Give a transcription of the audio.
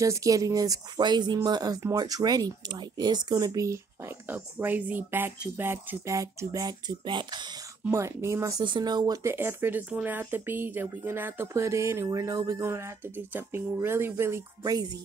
Just getting this crazy month of March ready. Like, it's gonna be like a crazy back to back to back to back to back month. Me and my sister know what the effort is gonna have to be that we're gonna have to put in, and we know we're gonna have to do something really, really crazy.